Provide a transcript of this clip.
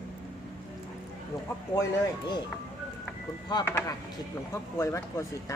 หลวงพ่อกลวยเลยนี่ คุณพ่อประหลัดขิกหลวงพ่อกลวยวัดโกสิตา